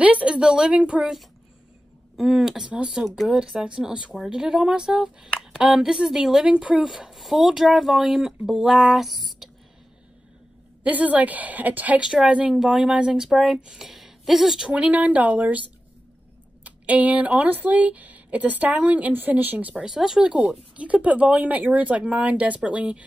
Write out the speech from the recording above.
This is the Living Proof. It smells so good because I accidentally squirted it on myself. This is the Living Proof Full Dry Volume Blast. This is like a texturizing, volumizing spray. This is $29. And honestly, it's a styling and finishing spray. So that's really cool. You could put volume at your roots like mine desperately.